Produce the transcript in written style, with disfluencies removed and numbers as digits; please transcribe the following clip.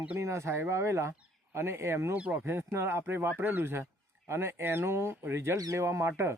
કંપનીના સાહેબ આવેલા અને એમનું પ્રોફેશનલ આપણે વાપરેલું છે અને એનું રિઝલ્ટ લેવા માટે.